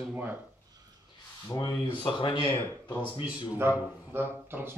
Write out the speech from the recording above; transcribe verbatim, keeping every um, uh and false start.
Занимает. Ну и сохраняет трансмиссию. Да, да. Трансмиссию.